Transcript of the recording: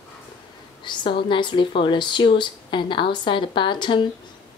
So nicely for the shoes and outside the bottom.